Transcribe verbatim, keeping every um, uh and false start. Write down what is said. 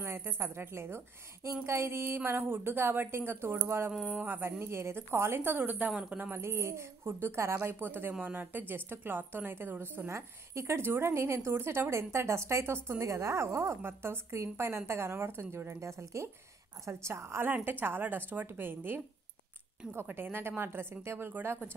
అయితే సదరట్లేదు. ఇంకా ఇది మన హుడ్ కాబట్టి ఇంకా తోడవడము అవన్నీ చేయలేదు. కాలింగ్తో తుడుద్దాం అనుకున్నా, మళ్ళీ హుడ్ ఖరాబ్ అయిపోతుందేమో అన్నట్టు జస్ట్ క్లాత్తోనైతే తుడుస్తున్నా. ఇక్కడ చూడండి, నేను తుడిచేటప్పుడు ఎంత డస్ట్ అయితే వస్తుంది కదా, ఓ మొత్తం స్క్రీన్ పైన అంతా కనబడుతుంది చూడండి. అసలుకి అసలు చాలా అంటే చాలా డస్ట్ పట్టిపోయింది. ఇంకొకటి ఏంటంటే మా డ్రెస్సింగ్ టేబుల్ కూడా కొంచెం.